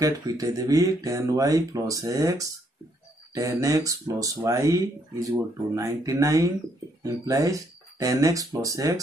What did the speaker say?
ଫିଟେଇ ଦେବି, 10y plus x, 10x plus y is equal to 99 implies 10x plus x।